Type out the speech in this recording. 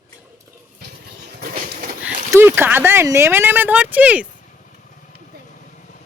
তুই কাদায় নেমে নেমে ধরছিস।